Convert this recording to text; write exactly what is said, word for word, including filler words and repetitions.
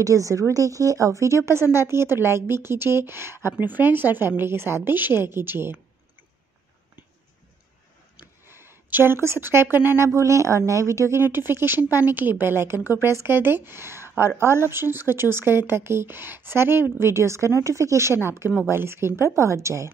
Video ज़रूर देखिए और वीडियो पसंद आती है तो लाइक भी कीजिए, अपने फ्रेंड्स और फैमिली के साथ भी शेयर कीजिए। चैनल को सब्सक्राइब करना ना भूलें और नए वीडियो की नोटिफिकेशन पाने के लिए बेल आइकन को प्रेस कर दें और ऑल ऑप्शंस को चूज़ करें ताकि सारे वीडियोस का नोटिफिकेशन आपके मोबाइल स्क्रीन पर पहुंच जाए।